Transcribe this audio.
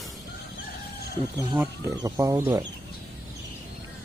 แล้วก็ฮอตด้วยกระเป๋าด้วย